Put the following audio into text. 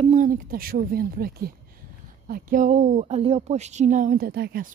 Semana que tá chovendo por aqui. Aqui ali é o postinho lá onde tá as